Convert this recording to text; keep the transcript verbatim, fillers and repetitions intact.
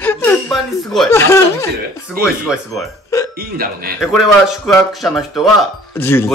順番にすごい。すごいすごいすごい。いいんだろうね。え、これは宿泊者の人は自由に。